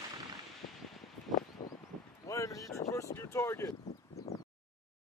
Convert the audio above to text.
Layman, you traversing your target.